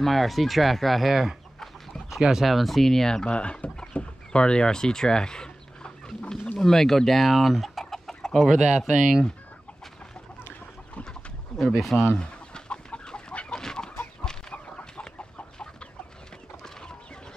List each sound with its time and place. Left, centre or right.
0.0 s speech: centre
3.3 s speech: left
3.9 s chicken: left
6.6 s speech: centre
8.7 s speech: centre
11.5 s speech: centre
12.2 s chicken: centre